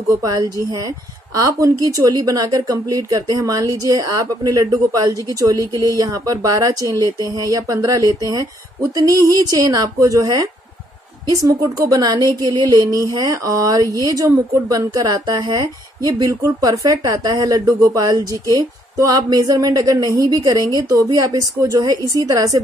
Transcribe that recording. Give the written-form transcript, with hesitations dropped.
गोपाल जी हैं, आप उनकी चोली बनाकर कंप्लीट करते हैं। मान लीजिए आप अपने लड्डू गोपाल जी की चोली के लिए यहाँ पर 12 चेन लेते हैं या 15 लेते हैं, उतनी ही चेन आपको जो है इस मुकुट को बनाने के लिए लेनी है। और ये जो मुकुट बनकर आता है ये बिल्कुल परफेक्ट आता है लड्डू गोपाल जी के। तो आप मेजरमेंट अगर नहीं भी करेंगे तो भी आप इसको जो है इसी तरह से।